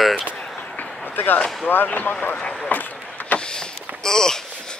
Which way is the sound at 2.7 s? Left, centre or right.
Left.